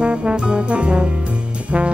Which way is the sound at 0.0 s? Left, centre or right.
Right.